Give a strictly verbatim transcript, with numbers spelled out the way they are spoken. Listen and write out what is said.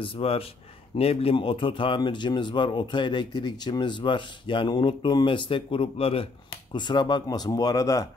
Var. Ne bileyim oto tamircimiz var, oto elektrikçimiz var. Yani unuttuğum meslek grupları kusura bakmasın. Bu arada.